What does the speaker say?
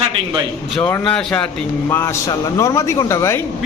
শার্টিং ভাই। ঝর্ণা শার্টিং, মাশাআল্লাহ। নরমাদি কোনটা ভাই?